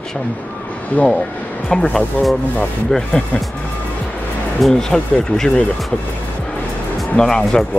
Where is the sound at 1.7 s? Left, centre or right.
Centre.